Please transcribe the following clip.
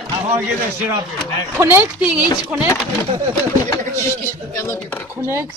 I want to get that shit off your neck. Connecting, each connecting. I love your Connect.